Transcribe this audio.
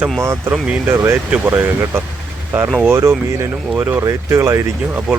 മാത്രം മീനിന്റെ റേറ്റ് പറയുക കേട്ടോ. കാരണം ഓരോ മീനിനും ഓരോ റേറ്റുകളായിരിക്കും. അപ്പോൾ.